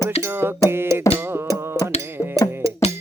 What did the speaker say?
সখী গণে।